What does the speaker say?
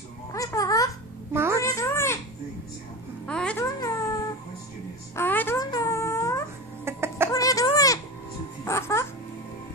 What are you doing? I don't know. I don't know. What are you doing?